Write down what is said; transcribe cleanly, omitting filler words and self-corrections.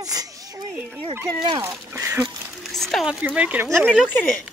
Wait, here, get it out. Stop, you're making it worse. Let me look at it.